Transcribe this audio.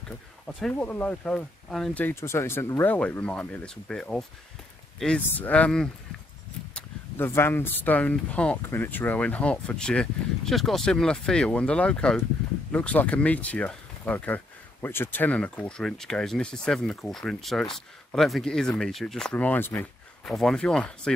I'll tell you what the loco, and indeed to a certain extent the railway, remind me a little bit of, is the Vanstone Park miniature railway in Hertfordshire. It's just got a similar feel, and the loco looks like a Meteor loco, which are 10¼ inch gauge, and this is 7¼ inch, so it's, I don't think it is a Meteor, it just reminds me of one. If you want to see